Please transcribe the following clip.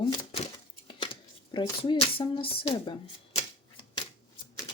Працює сам на себе.